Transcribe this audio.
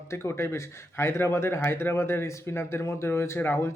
থেকে ওটাই বেশ। হায়দ্রাবাদের স্পিনারদের মধ্যে রয়েছে রাহুল।